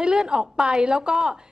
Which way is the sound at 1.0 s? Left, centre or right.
Right.